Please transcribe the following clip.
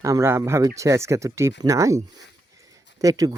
আমরা ভাবিচ্ছি আজকে তো টিপ নাই, তো একটু।